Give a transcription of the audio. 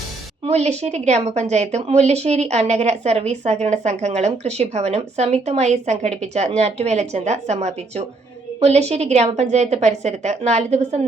Mullassery ഗ്രാമപഞ്ചായത്തും Mullassery Annakara service സഹകരണ സംഘങ്ങളും കൃഷിഭവനും സംയുക്തമായി സംഘടിപ്പിച്ച ഞാറ്റുവേലച്ചന്ത സമാപിച്ചു. മുല്ലശ്ശേരി ഗ്രാമപഞ്ചായത്ത് പരിസരത്ത് 4 ദിവസം.